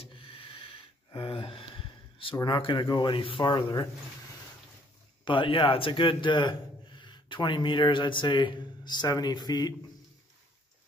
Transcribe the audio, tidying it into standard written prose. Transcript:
So we're not going to go any farther. But yeah, it's a good 20 meters, I'd say 70 feet.